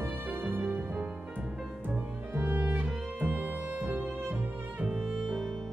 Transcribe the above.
(no speech)